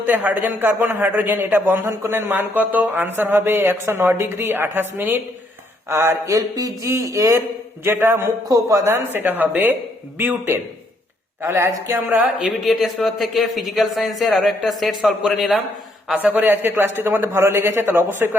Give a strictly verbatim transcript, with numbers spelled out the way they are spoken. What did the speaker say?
Hydrogen carbon hydrogen এটা বন্ধন কোণের মান কত? আনসার হবে একশো নয় ডিগ্রি আঠাশ মিনিট। আর এলপিজি এর যেটা মুখ্য উপাদান, সেটা হবে বিউটেন। তাহলে আজকে আমরা ABTA test paper থেকে ফিজিক্যাল সায়েন্সের আরো একটা সেট সলভ করে নিলাম। আশা করি আজকে ক্লাসটি তোমাদের ভালো লেগেছে। তাহলে অবশ্যই।